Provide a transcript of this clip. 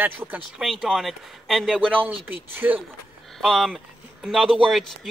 Constraint on it, and there would only be two. In other words, you